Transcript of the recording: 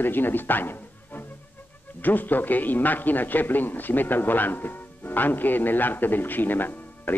Regina di Spagna. Giusto che in macchina Chaplin si metta al volante, anche nell'arte del cinema.